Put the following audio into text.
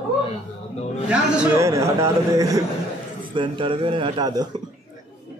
ध्यान से सुनो। ये नहीं हटा दो, सेंटर में नहीं हटा दो।